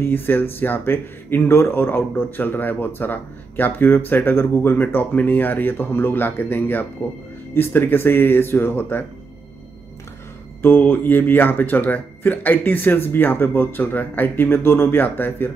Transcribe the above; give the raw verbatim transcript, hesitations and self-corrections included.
Sales यहाँ पे indoor और आउटडोर चल रहा है बहुत सारा, कि आपकी वेबसाइट अगर गूगल में टॉप में नहीं आ रही है तो हम लोग ला के देंगे आपको, इस तरीके से ये S E O होता है। तो ये भी यहाँ पे चल रहा है। फिर I T sales भी यहाँ पे बहुत चल रहा है, I T में दोनों भी आता है। फिर।